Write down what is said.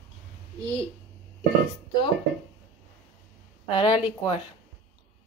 Y listo para licuar.